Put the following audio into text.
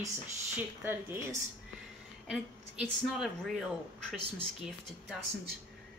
Piece of shit that it is. And it's not a real Christmas gift. It doesn't.